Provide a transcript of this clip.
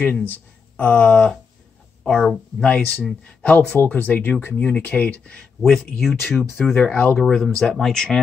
Are nice and helpful because they do communicate with YouTube through their algorithms that my channel.